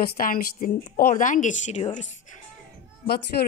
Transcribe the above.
Göstermiştim. Oradan geçiriyoruz. Batıyoruz.